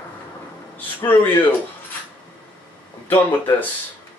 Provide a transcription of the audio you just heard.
Screw you. I'm done with this.